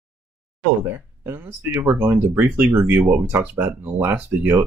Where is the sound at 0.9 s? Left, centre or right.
Right.